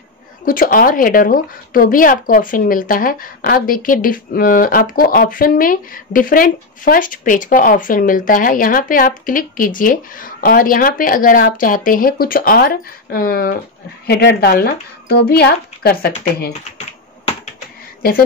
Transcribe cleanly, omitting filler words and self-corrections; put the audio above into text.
कुछ और हेडर हो तो भी आपको ऑप्शन मिलता है। आप देखिए आपको ऑप्शन में different first page का ऑप्शन मिलता है। यहाँ पे आप क्लिक कीजिए और यहाँ पे अगर आप चाहते हैं कुछ और हेडर डालना तो भी आप कर सकते हैं। जैसे।